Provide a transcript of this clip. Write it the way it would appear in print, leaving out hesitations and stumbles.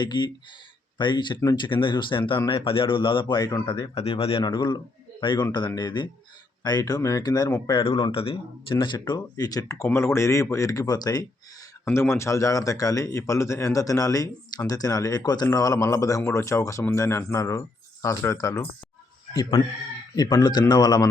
పైకి చెట్టు నుంచి కిందకి చూస్తే ఎంత ఉన్నాయి, 10 అడుగులు దాదాపు హైట్ ఉంటుంది. 10-15 అడుగులు పైగా ఉంటుందండి ఇది హైట్. మేము ఎక్కిన దగ్గర 30 అడుగులు ఉంటుంది. చిన్న చెట్టు. ఈ చెట్టు కొమ్మలు కూడా ఇరిగిపోతాయి. అందుకు మనం చాలా జాగ్రత్త ఎక్కాలి. ఈ పళ్ళు ఎంత తినాలి అంతే తినాలి. ఎక్కువ తినడం వల్ల మలబద్ధకం కూడా వచ్చే అవకాశం ఉంది అని అంటున్నారు శాస్త్రవేత్తలు. ఈ పండ్లు తినడం వల్ల మన.